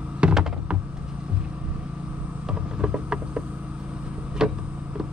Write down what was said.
(no speech)